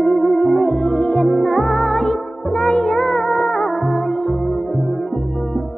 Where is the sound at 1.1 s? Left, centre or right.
Centre.